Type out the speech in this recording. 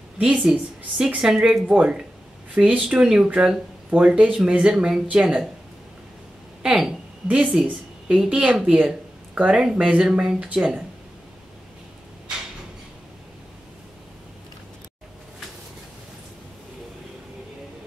This is 600 volt phase to neutral voltage measurement channel and this is 80 ampere current measurement channel.